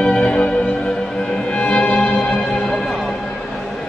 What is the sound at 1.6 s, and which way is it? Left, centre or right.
Music, left.